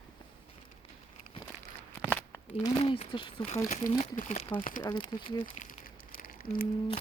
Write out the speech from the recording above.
I ona jest też, słuchajcie, nie tylko w pasy, ale też jest.